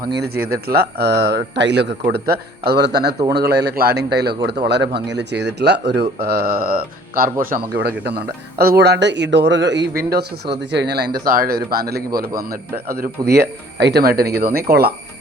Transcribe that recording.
ഭംഗിയിൽ ചെയ്തിട്ടുള്ള ടൈലൊക്കെ കൊടുത്ത്, അതുപോലെ തന്നെ തൂണുകളിൽ ക്ലാഡിംഗ് ടൈലൊക്കെ കൊടുത്ത് വളരെ ഭംഗിയിൽ ചെയ്തിട്ടുള്ള ഒരു കാർ പോർച്ച് നമുക്കിവിടെ കിട്ടുന്നുണ്ട്. അതുകൂടാണ്ട് ഈ ഡോറുകൾ, ഈ വിൻഡോസ് ശ്രദ്ധിച്ചു കഴിഞ്ഞാൽ അതിന്റെ താഴെ ഒരു പാനലിംഗ് പോലെ വന്നിട്ടുണ്ട്. അതൊരു പുതിയ ഐറ്റമായിട്ട് എനിക്ക് തോന്നി, കൊള്ളാം.